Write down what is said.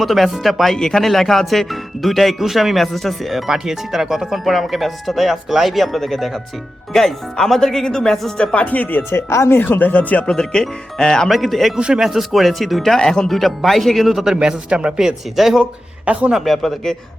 মতো মেসেজটা পাই। এখানে লেখা আছে 2:21 আমি মেসেজটা পাঠিয়েছি, তারা কতক্ষণ পরে আমাকে মেসেজটা দেয় আজকে লাইভই আপনাদেরকে দেখাচ্ছি। গাইজ, আমাদেরকে কিন্তু মেসেজটা পাঠিয়ে দিয়েছে, আমি এখন দেখাচ্ছি আপনাদেরকে। আমরা কিন্তু 21-এ মেসেজ করেছি 2টা, এখন 2:22-এ কিন্তু তাদের মেসেজটা আমরা পেয়েছি। যাই হোক, এখন আমি আপনাদেরকে